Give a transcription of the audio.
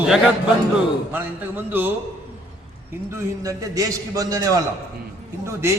జగద్బంధు. మనం ఇంతకు ముందు హిందూ హిందూ అంటే దేశ్కి బంధు అనేవాళ్ళం. హిందూ.